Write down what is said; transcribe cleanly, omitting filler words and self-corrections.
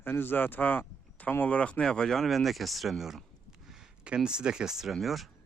Henüz daha tam olarak ne yapacağını ben de kestiremiyorum. Kendisi de kestiremiyor.